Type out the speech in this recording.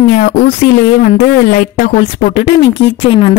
நீங்கள் ஊசிலேயே வந்து லைட்டாக ஹோல்ஸ் போட்டுட்டு நீங்கள் கீ செயின் வந்து